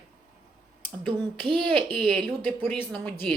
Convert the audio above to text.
думки, і люди по-різному діляться.